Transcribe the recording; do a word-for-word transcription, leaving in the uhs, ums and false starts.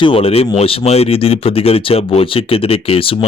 വളരെ മോശമായ രീതിയിൽ പ്രതികരിച്ച ബോച്ചയ്ക്കെതിരെ കേസുമായി.